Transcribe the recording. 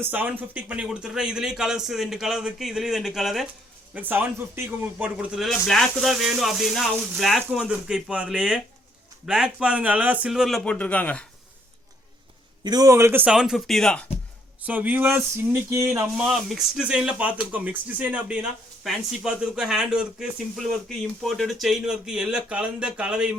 750 பண்ணி கொடுத்துட்றேன். இதுலேயும் கலர்ஸ் ரெண்டு கலர் இருக்குது, இதுலேயும் ரெண்டு கலரு. 750க்கு உங்களுக்கு போட்டு கொடுத்துருக்கேன். இல்லை பிளாக் தான் வேணும் அப்படின்னா அவங்களுக்கு பிளாக்கும் வந்துருக்கு. இப்போ அதுலேயே பிளாக் பாருங்க, அழகாக சில்வரில் போட்டிருக்காங்க. இதுவும் உங்களுக்கு 750 தான். ஸோ வியூவர்ஸ், இன்னைக்கு நம்ம மிக்ஸ் டிசைனில் பார்த்துருக்கோம். மிக்ஸ் டிசைன் அப்படின்னா ஃபேன்சி பார்த்துருக்கோம், hand work, simple work, imported chain work எல்லாம் கலந்த கலவை.